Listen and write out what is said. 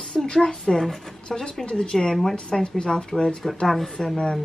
Some dressing. So I've just been to the gym, went to Sainsbury's afterwards, got Dan some